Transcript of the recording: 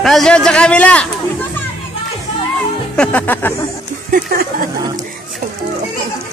Nasyon sa kabila.